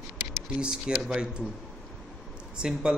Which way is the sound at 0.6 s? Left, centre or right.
Centre.